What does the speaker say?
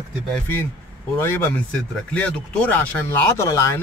تبقى فين؟ قريبه من صدرك. ليه يا دكتور؟ عشان العضلة العانيه.